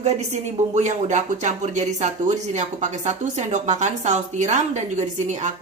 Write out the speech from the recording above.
Juga di sini bumbu yang udah aku campur jadi satu. Di sini aku pakai 1 sendok makan saus tiram dan juga di sini aku